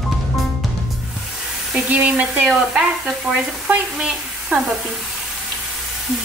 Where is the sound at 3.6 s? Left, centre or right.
Centre.